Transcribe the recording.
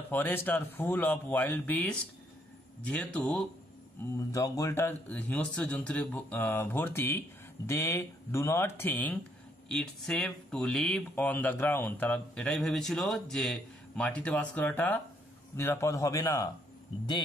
Forest are full of wild beast, যেহেতু জঙ্গলটা হিংস্র জন্তুরে ভর্তি, they do not think it safe to live on the ground. তারা এটাই ভেবেছিল যে মাটিতে বাস করাটা নিরাপদ হবে না। দে।